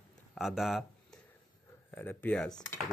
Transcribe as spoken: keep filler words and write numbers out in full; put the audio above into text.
আদা, এটা পেঁয়াজ।